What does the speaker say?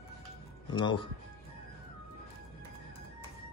No.